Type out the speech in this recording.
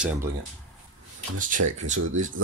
Assembling it. Let's check. So